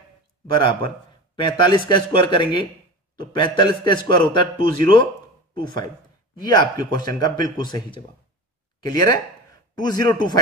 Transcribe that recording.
बराबर 45 का स्क्वायर करेंगे तो 45 का स्क्वायर होता है 2025। ये आपके क्वेश्चन का बिल्कुल सही जवाब। क्लियर है? 2025।